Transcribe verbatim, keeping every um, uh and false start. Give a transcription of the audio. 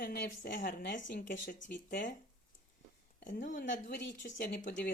Не все гарнесеньке, ще цвіте. Ну, на дворі щось я не подивилася.